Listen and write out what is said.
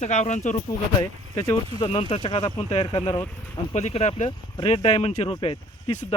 गावरानचं रोप उगत आहे, त्याच्यावर सुद्धा नंतरच्या काळात आपण तयार करणार आहोत. आणि पलीकडे आपल्या रेड डायमंडचे रोपे आहेत, ती सुद्धा.